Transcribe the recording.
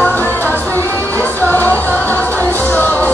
Να σβήσω, να σβήσω.